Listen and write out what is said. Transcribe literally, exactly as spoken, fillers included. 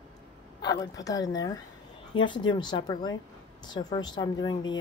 I would put that in there. You have to do them separately. So first I'm doing the